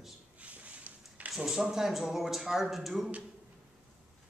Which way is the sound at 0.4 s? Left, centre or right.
Right.